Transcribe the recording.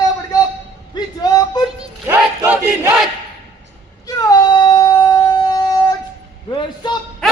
बढ़ गया, पीछे पुट। 1 2 3 1।